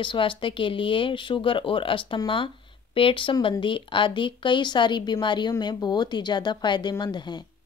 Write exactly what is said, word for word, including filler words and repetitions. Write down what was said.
स्वास्थ्य के लिए, शुगर और अस्थमा, पेट संबंधी आदि कई सारी बीमारियों में बहुत ही ज़्यादा फायदेमंद हैं।